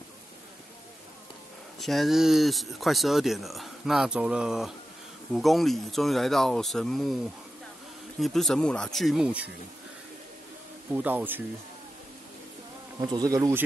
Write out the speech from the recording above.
现在是快12点了，那走了5公里，终于来到神木，也不是神木啦，巨木群步道区。我走这个路线。